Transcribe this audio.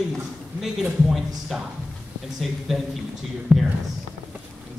Please make it a point to stop and say thank you to your parents.